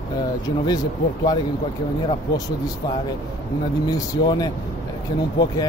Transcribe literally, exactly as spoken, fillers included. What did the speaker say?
eh, genovese portuale che in qualche maniera può soddisfare una dimensione eh, che non può che